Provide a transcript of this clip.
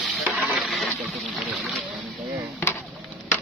Kanin tayo.